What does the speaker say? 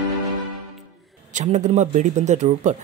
જામનગરમાં બેડીબંદર રોડ પર.